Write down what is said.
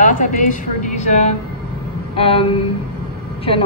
Database für diese Channel.